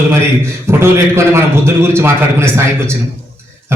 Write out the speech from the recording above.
మరి ఫోటోలు పెట్టుకొని మనం బుద్ధుని గురించి మాట్లాడుకునే స్థాయికి వచ్చినాం.